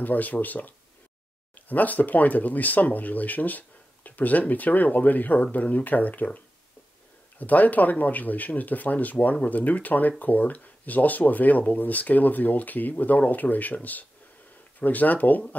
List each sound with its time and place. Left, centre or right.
0.0 s speech: left
14.8 s speech: left